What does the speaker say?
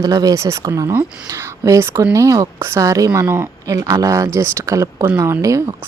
అందులో వేసేసుకున్నాను. వేసుకుని ఒకసారి మనం అలా జస్ట్ కలుపుకుందామండి.